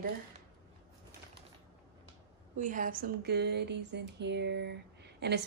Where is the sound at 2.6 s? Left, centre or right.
Right.